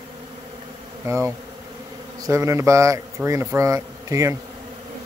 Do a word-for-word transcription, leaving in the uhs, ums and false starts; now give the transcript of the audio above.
No. Seven in the back, three in the front, ten.